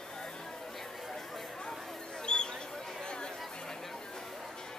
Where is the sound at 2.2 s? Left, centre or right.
Left.